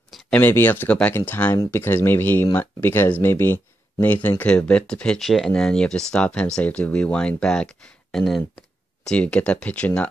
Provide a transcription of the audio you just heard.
And maybe you have to go back in time because maybe Nathan could rip the picture, and then you have to stop him, so you have to rewind back and then to get that picture not.